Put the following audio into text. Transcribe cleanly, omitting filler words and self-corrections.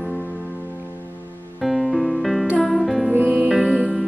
Don't read.